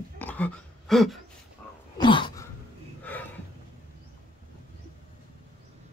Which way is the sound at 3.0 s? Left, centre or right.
Centre.